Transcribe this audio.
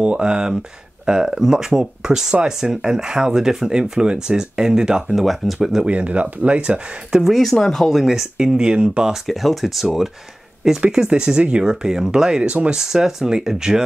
Much more precise in how the different influences ended up in the weapons that we ended up later. The reason I'm holding this Indian basket hilted sword is because this is a European blade. It's almost certainly a German.